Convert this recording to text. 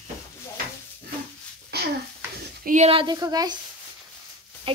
ये रहा देखो गाइस।